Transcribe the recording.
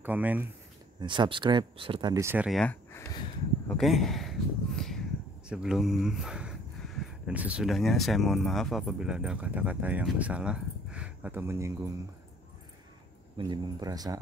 Komen, dan subscribe serta di share ya. Oke, sebelum dan sesudahnya saya mohon maaf apabila ada kata-kata yang salah atau menyinggung perasaan.